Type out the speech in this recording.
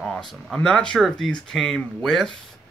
Awesome. I'm not sure if these came with